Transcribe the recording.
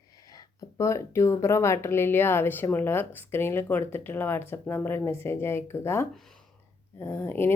അപ്പോൾ ട്യൂബറോ വാട്ടർ ലില്ലിയോ ആവശ്യമുള്ളവർ സ്ക്രീനിൽ കൊടുത്തിട്ടുള്ള വാട്സപ്പ് നമ്പറിൽ മെസ്സേജ് അയക്കുക. ഇനി.